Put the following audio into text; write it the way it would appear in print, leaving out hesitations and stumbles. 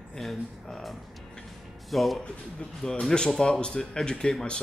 And so the initial thought was to educate myself.